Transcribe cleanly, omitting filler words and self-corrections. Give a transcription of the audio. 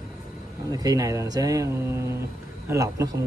Đó, khi này là sẽ nó lọc nó không.